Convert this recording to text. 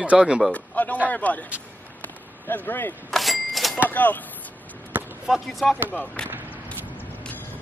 You talking about? Oh, don't worry about it. That's green. Get the fuck out. Fuck you talking about?